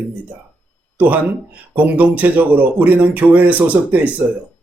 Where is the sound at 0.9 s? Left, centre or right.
Right.